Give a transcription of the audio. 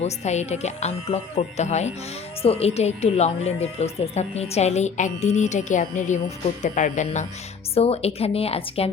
অবস্থায় এটাকে আনক্লগ করতে হয়। সো এটা একটু লং লেন্থের প্রসেস, আপনি চাইলেই একদিনই এটাকে আপনি রিমুভ করতে পারবেন না। সো এখানে আজকে আমি